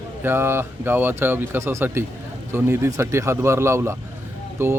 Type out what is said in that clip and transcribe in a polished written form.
ह्या गावाच्या विकासासाठी जो निधीसाठी हातभार लावला तो.